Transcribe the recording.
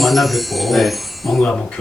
만나 뵙고 네. 뭔가 뭐.